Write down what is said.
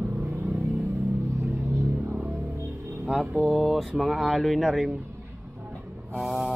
Tapos mga alloy na rim.